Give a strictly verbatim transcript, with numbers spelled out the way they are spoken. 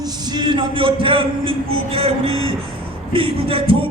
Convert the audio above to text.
시인하며 대한민국의 우리 미국의 조.